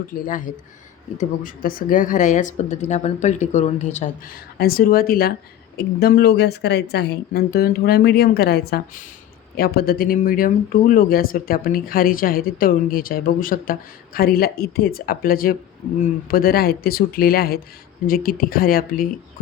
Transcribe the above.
सुटलेल्या आहेत. इथे बघू शकता, सगळ्या खाऱ्या याच पद्धतीने आपण पलटी करून घ्यायच्या आहेत. आणि सुरुवातीला एकदम लो गॅस करायचा आहे, नंतर थोडा मीडियम करायचा. या पद्धतीने medium to low गॅसवरती आपण ही खारी जी आहे ती तळून घ्यायची आहे. बघू शकता, खारीला इथेच आपला जे पदर आहेत ते सुटलेले आहेत, म्हणजे किती खारी आपली.